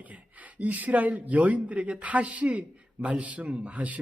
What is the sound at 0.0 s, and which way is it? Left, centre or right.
Speech, right.